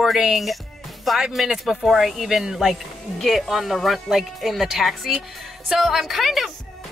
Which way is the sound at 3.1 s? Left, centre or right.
Centre.